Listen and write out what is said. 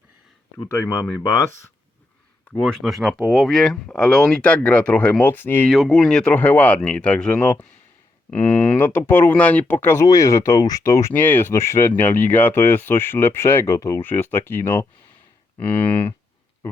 Tutaj mamy bas. Głośność na połowie, ale on i tak gra trochę mocniej i ogólnie trochę ładniej, także no to porównanie pokazuje, że to już nie jest no średnia liga, to jest coś lepszego, to już jest taki no.